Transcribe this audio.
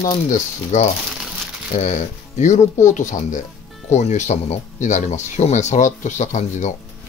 なんですが、ユーロポートさんで購入したものになります。表面さらっとした感じの。